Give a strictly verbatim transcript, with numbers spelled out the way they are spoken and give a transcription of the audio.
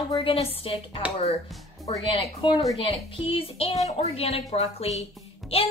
We're gonna stick our organic corn, organic peas, and organic broccoli in.